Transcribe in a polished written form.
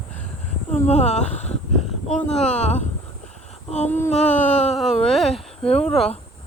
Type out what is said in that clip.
엄마, 오나, 엄마, 왜 울어?